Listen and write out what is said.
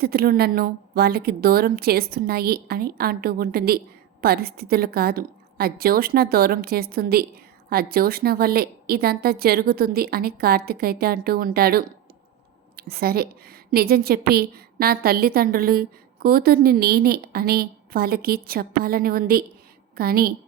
పరిస్థితులు నన్ను వాళ్ళకి దూరం చేస్తున్నాయి అని అంటూ ఉంటుంది. పరిస్థితులు కాదు, ఆ జ్యోత్స్న దూరం చేస్తుంది. ఆ జ్యోత్స్న వల్లే ఇదంతా జరుగుతుంది అని కార్తిక్ అయితే అంటూ ఉంటాడు. సరే, నిజం చెప్పి నా తల్లిదండ్రులు కూతుర్ని నేనే అని వాళ్ళకి చెప్పాలని ఉంది. కానీ.